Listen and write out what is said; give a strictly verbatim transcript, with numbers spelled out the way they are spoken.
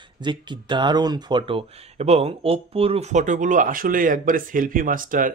যে কি দারুণ ফটো। এবং ওপ্পোর ফটোগুলো আসলে একবারে সেলফি মাস্টার।